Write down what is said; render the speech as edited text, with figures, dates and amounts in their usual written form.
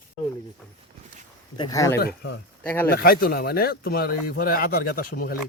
খায়া লাগবো। হ্যাঁ। দেখা লাগবো। খাইতো না, মানে তোমার এই পরে আদার গাতার সময় খালি।